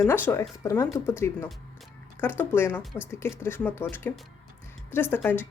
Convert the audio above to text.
Для нашого експерименту потрібно картоплина, ось таких три шматочки, 3 стаканчики.